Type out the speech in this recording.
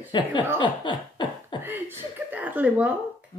She could hardly walk.